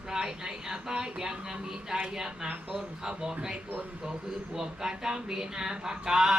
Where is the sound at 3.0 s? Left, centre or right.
Centre.